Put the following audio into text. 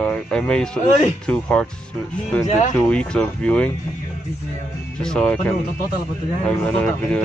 I may split this into two parts, split into 2 weeks of viewing, just so I can have another video.